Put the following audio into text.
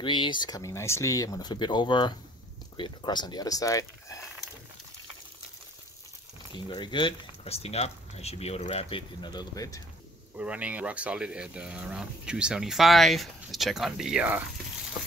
Degrees, coming nicely. I'm going to flip it over, create the crust on the other side. Looking very good, crusting up. I should be able to wrap it in a little bit. We're running rock solid at around 275. Let's check on the.